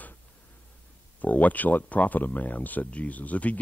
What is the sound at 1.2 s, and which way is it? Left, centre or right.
Speech, left.